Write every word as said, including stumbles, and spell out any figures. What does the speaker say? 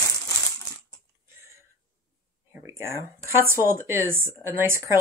Here we go. Cotswold is a nice acrylic.